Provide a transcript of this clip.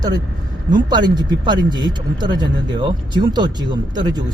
눈발인지 빗발인지 조금 떨어졌는데요. 지금 또 떨어지고.